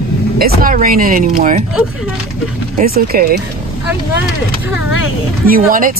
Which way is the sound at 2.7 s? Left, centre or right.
Right.